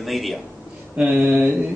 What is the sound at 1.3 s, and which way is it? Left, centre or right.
Mantra, right.